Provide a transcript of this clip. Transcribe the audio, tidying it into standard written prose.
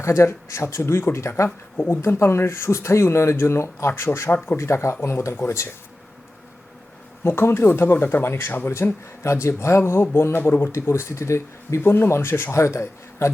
1702 কোটি টাকা ও উদ্যান পালনের সুস্থায়ী উন্নয়নের জন্য 860 কোটি টাকা অনুমোদন করেছে। মুখ্যমন্ত্রী অধ্যাপক ডাক্তার মানিক সাহা বলেছেন, রাজ্যে ভয়াবহ বন্যা পরবর্তী পরিস্থিতিতে বিপন্ন মানুষের সহায়তায় রাজ্য।